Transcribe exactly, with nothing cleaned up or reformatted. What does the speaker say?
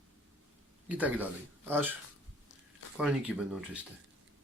I tak dalej, aż palniki będą czyste.